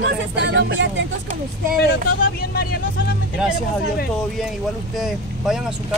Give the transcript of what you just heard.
Hemos estado muy atentos con ustedes. Pero todo bien, Mariano, solamente queremos Gracias a Dios, saber. Todo bien. Igual ustedes, vayan a su casa.